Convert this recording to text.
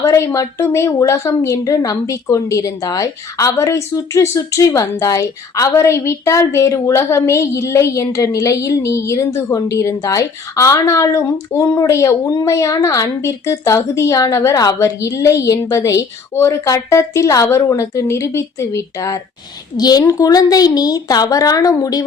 அவரை மட்டுமே உலகம் என்று நம்பிக்கொண்டிருந்தாய். அவரை சுற்றி சுற்றி வந்தாய். அவரை விட்டால் வேறு உலகமே இல்லை என்ற நிலையில் நீ இருந்து கொண்டிருந்தாய். ஆனாலும் உன்னுடைய உண்மையான அன்பிற்கு தகுதியானவர் அவர் இல்லை என்பதை ஒரு கட்டத்தில் அவர் உனக்கு நிரூபித்து விட்டார். என் குழந்தை, நீ தவறான முடிவு.